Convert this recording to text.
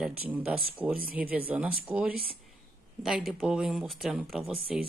Das cores, revezando as cores. Daí depois eu venho mostrando pra vocês.